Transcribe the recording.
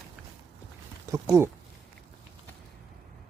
덕구.